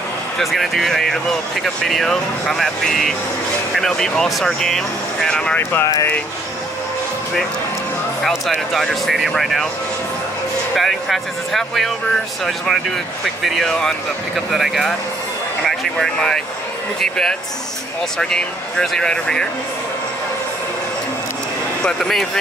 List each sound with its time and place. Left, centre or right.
0.4 s speech: centre
5.6 s speech: left
8.3 s speech: centre
10.8 s speech: centre
21.8 s speech: centre